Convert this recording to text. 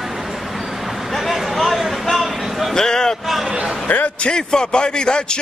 That man's a liar and a communist. Yeah. Antifa, baby, that's